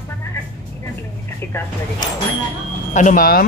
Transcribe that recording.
Mga artista kita sa lechon. Ano, ma'am?